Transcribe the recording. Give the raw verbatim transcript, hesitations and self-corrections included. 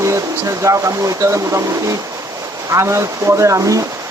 হচ্ছে যাক, আমি ওইটারে মোটামুটি আনার পরে আমি।